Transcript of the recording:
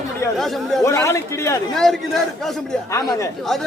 பேச முடியாது. ஒரு ஆளு கிடையாது. நேருக்கு நேர் பேச முடியாது. ஆமாங்க. அது.